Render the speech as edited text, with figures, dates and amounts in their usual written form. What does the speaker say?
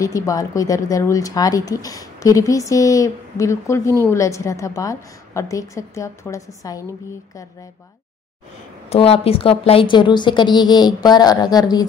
थी, बाल को इधर उधर उलझा रही थी, फिर भी से बिल्कुल भी नहीं उलझ रहा था बाल। और देख सकते हो आप थोड़ा सा शाइन भी कर रहा है बाल। तो आप इसको अप्लाई ज़रूर से करिएगा एक बार, और अगर।